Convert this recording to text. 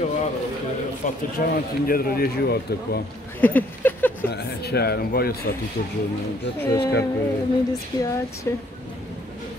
Io vado perché ho fatto già avanti e indietro 10 volte qua. Cioè, non voglio stare tutto il giorno, non piacciono le scarpe. Mi dispiace.